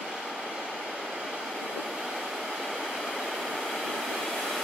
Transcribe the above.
(no speech)